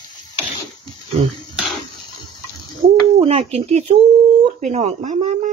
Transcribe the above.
อู้ น่ากินที่สุดพี่น้อง มา มา มา